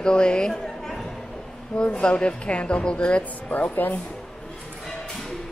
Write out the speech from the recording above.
Italy. Little votive candle holder, it's broken.